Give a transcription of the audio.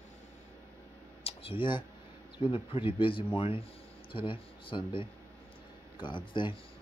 So yeah, it's been a pretty busy morning today, Sunday, God's Day.